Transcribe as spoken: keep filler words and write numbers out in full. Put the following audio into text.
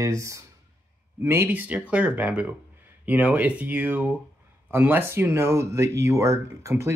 Is maybe steer clear of bamboo. You know, if you, unless you know that you are completely